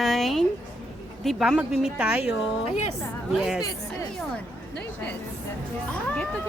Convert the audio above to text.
Di ba magmi-meet tayo? Ah, yes. Yes. Ano yun? Noipets. Get to.